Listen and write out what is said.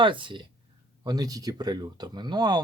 А не тільки прильотами. Ну, а